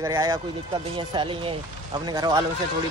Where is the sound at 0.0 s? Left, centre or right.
Centre.